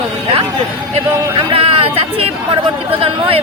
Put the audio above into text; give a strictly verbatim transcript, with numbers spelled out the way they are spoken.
এবং আমরা চাচ্ছি পরবর্তী প্রজন্ম।